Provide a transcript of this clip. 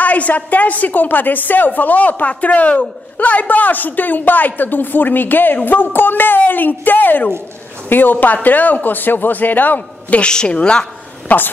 Até se compadeceu, falou: ô patrão, lá embaixo tem um baita de um formigueiro, vão comer ele inteiro. E o patrão, com seu vozeirão, deixe lá, para as